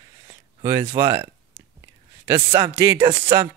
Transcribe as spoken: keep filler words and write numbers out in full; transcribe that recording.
Who is what? There's something, there's something.